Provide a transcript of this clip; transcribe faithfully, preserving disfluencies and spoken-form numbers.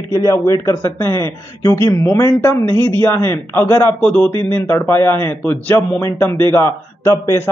के लिए आप वेट कर सकते हैं, क्योंकि मोमेंटम नहीं दिया है। अगर आपको दो तीन दिन तड़पाया है तो जब मोमेंटम देगा तब पैसा।